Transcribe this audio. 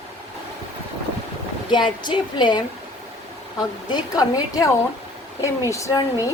गॅसची फ्लेम अगदी कमी ठेवून हे मिश्रण मी.